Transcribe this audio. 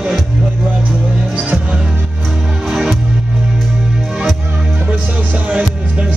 Played Roger Williams tonight. And we're so sorry that it's been